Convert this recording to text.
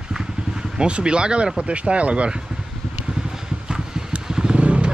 Vamos subir lá, galera, pra testar ela agora.